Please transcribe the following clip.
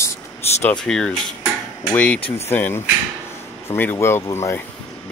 Stuff here is way too thin for me to weld with my